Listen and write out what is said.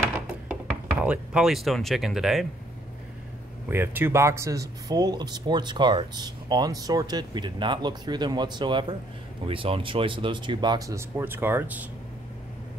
Polystone chicken today. We have two boxes full of sports cards, unsorted. We did not look through them whatsoever. We saw a choice of those two boxes of sports cards.